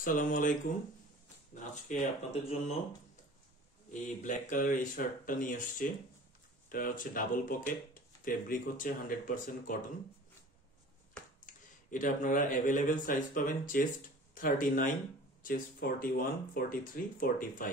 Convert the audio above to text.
আসসালামু আলাইকুম। আজকে আপনাদের জন্য এই ব্ল্যাক কালার এই শার্টটা নিয়ে এসেছি। এটা হচ্ছে double pocket, fabric হচ্ছে 100% কটন। এটা আপনারা অ্যাভেলেবেল সাইজ পাবেন chest 39, chest 41, 43, 45।